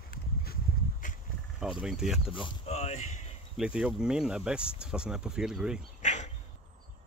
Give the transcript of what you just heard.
Ja, det var inte jättebra. Nej. Lite jobb. Min är bäst, fast den är på fel green.